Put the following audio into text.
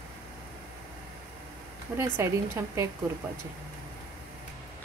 बरें सायडीनच्यान पॅक करपाचें.